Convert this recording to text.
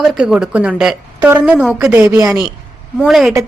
അവർക്ക് കൊടുക്കുന്നുണ്ട്. തുറന്നു നോക്ക് ദേവയാനി, മോളെ.